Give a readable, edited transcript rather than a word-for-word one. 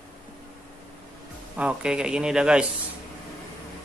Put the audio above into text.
Oke, kayak gini dah guys.